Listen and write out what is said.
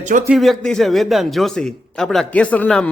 ચોથી વ્યક્તિ છે વેદાંત જોશી, આપણા કેસરના.